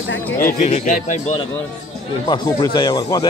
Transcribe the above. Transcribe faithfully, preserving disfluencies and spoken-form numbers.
É o queijo aqui? Pra ir embora agora. Ele baixou o preço aí agora. Quanto é?